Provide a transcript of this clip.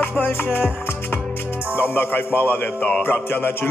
Больше. Нам на кайф мало лета. Брат, я на чиле.